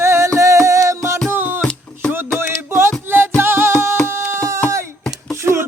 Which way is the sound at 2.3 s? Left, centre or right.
Right.